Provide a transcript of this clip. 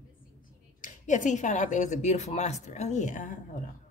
Yeah, till you found out there was a beautiful monster. Oh, yeah. Hold on.